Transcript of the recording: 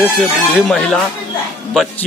से बूढ़ी महिला, बच्ची।